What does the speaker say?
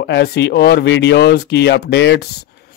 ऐसी और वीडियोज़ की अपडेट्स।